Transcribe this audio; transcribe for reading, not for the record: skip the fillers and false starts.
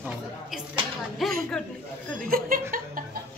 यस्तो गर्ने। गर्दैन।